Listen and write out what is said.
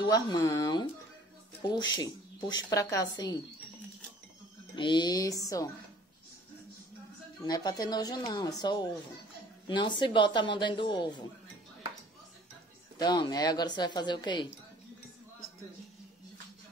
Duas mãos. Puxe. Puxe pra cá assim. Isso. Não é pra ter nojo não, é só ovo. Não se bota a mão dentro do ovo. Tome, aí agora você vai fazer o quê?